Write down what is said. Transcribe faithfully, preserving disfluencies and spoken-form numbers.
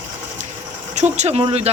Çok çamurluydu.